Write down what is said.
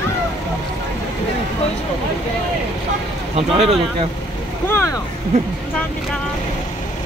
다음 주 화요일에 올게요. 고마워요. 감사합니다.